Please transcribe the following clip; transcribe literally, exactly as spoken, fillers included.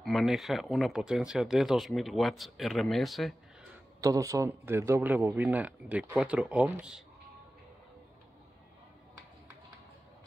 Maneja una potencia de dos mil watts R M S. Todos son de doble bobina de cuatro ohms.